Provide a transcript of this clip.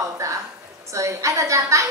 炸，所以爱大家，拜。